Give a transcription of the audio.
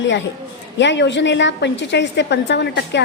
आहे. या योजनेला 45 ते 55%.